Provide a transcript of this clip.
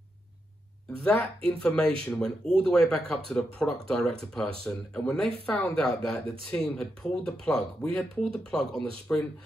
That information went all the way back up to the product director person. And when they found out that the team had pulled the plug, we had pulled the plug on the sprint.